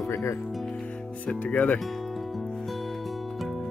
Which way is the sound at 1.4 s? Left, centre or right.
Left.